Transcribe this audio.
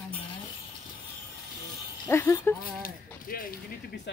Yeah, you need to be.